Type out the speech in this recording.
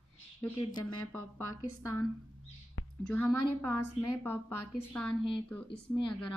Look at the map of Pakistan. जो हमारे पास map of Pakistan है, तो इसमें अगर